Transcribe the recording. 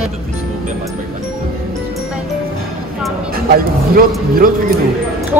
먼저 드시고 맨 마지막에 아, 이거 밀어주기도.